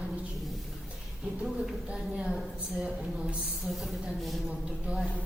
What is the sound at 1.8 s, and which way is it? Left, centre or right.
Speech, centre.